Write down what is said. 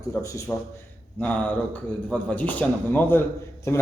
Która przyszła na rok 2020, nowy model. Tym